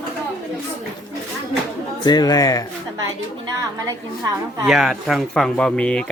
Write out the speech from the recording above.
เจ๊แหล่ สบายดีพี่น้อง มาได้กินข้าวนำกัน ญาติทางฝั่งบ่าวหมี